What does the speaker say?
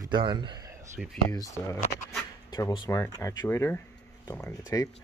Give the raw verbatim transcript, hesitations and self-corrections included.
We've done is we've used a TurboSmart actuator, don't mind the tape.